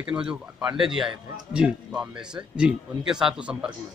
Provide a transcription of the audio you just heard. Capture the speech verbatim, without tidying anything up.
लेकिन वो जो पांडे जी आए थे जी बॉम्बे से, जी, उनके साथ तो संपर्क में।